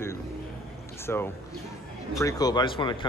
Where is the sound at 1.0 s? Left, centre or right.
Centre.